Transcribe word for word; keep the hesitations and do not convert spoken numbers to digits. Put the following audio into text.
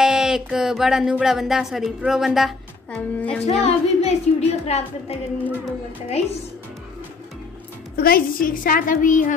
एक बड़ा नूबड़ा बंदा, सॉरी प्रो बंदा। अच्छा अभी मैं स्टूडियो खराब करता नूबड़ा बनता गाइस। तो गाइस इसी के साथ अभी हम।